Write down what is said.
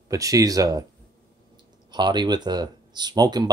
But she's a hottie with a smoking.